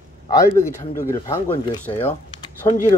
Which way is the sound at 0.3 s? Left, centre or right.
Centre.